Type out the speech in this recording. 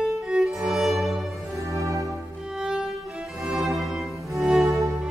(no speech)